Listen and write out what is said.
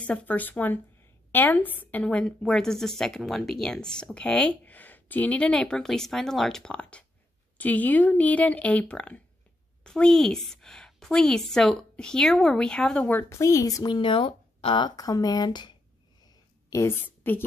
The first one ends and where does the second one begins, okay? Do you need an apron? Please find the large pot. Do you need an apron? Please, please. So here where we have the word please, we know a command is beginning.